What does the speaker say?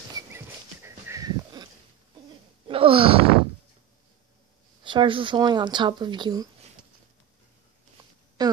Ugh. Sorry for falling on top of you.